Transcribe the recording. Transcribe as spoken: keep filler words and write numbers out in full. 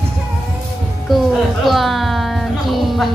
Cô qua chi.